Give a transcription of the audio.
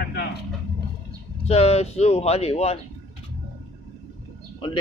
这15海里外。